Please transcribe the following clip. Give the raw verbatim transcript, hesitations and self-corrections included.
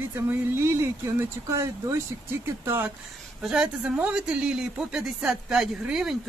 Дивіться, мої лілії, які вони чекають дощик тільки так. Бажаєте замовити лілії по п'ятдесят п'ять гривень?